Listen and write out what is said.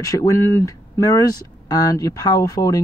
Electric wind mirrors and your power folding.